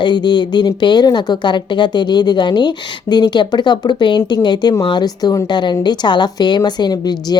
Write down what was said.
ఇది దీని పేరు నాకు కరెక్ట్గా తెలియదు కానీ దీనికి ఎప్పటికప్పుడు పెయింటింగ్ అయితే మారుస్తూ ఉంటారండి. చాలా ఫేమస్ అయిన బ్రిడ్జి.